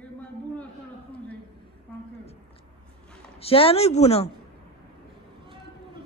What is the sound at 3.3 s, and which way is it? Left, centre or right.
Speech, centre.